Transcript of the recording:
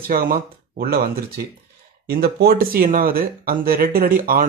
வேகமாக உள்ளே வந்துருச்சு. இந்த போர்ட் சி என்ன ஆகுது, அந்த red LED on.